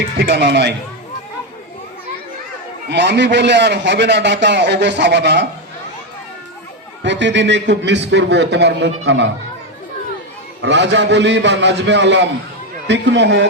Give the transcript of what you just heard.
ঠিকানা নাই। মামি বলে আর হবে না ডাকা ওগো সাবানা, প্রতিদিনই খুব মিস করব তোমার মুখখানা। রাজা বলি বা নাজমে আলম, তীক্ষ্ণ হোক।